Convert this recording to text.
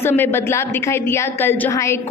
में बदलाव दिखाई दिया। कल जहां एक